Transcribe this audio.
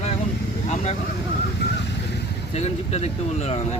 আমরা এখন সেকেন্ড শিফটটা দেখতে বললো।